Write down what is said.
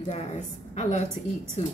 You guys, I love to eat too.